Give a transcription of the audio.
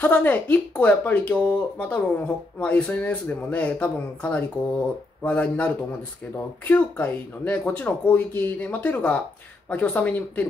ただね、一個やっぱり今日、まあ多分、まあ、SNS でもね、多分かなりこう、話題になると思うんですけど、9回のね、こっちの攻撃で、まあ、テルが、まあ、今日スタメンにテル